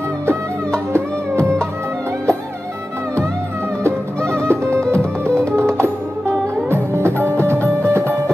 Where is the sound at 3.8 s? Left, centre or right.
Right.